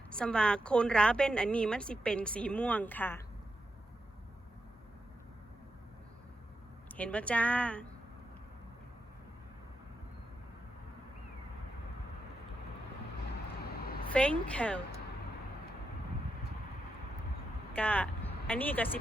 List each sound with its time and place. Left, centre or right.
0.1 s a woman's voice: centre
6.8 s a woman's voice: centre
13.6 s vehicle: left
14.1 s a woman's voice: centre
17.7 s speech: centre